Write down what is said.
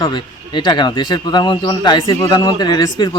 হবে, এটা কেন? দেশের প্রধানমন্ত্রী মানে আইসির প্রধানমন্ত্রী, এসপির।